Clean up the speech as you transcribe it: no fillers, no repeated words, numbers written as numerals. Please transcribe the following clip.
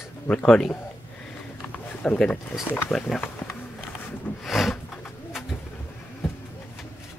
Recording. I'm gonna test it right now.